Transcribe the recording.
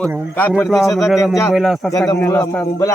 काय परदेशात सुरतला, मुंबईला असतात, काय पुण्याला असतात. मुंबईला.